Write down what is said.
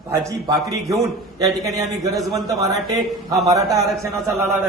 भाजी भाकरी घेऊन या ठिकाणी आम्ही गरजवंत मराठे हा मराठा आरक्षणाचा लढा.